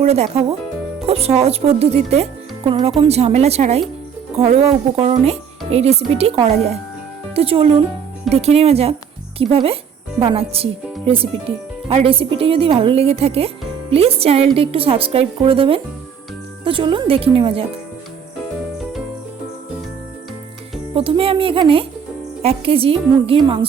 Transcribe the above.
করে দেখাবো। খুব সহজ পদ্ধতিতে কোনো রকম ঝামেলা ছাড়াই ঘরোয়া উপকরণে এই রেসিপিটি করা যায়। তো চলুন দেখে নেওয়া যাক কিভাবে বানাচ্ছি রেসিপিটি। আর রেসিপিটি যদি ভালো লেগে থাকে প্লিজ চ্যানেলটি একটু সাবস্ক্রাইব করে দেবেন। তো চলুন দেখে নেওয়া যাক। প্রথমে আমি এখানে 1 কেজি মুরগির মাংস।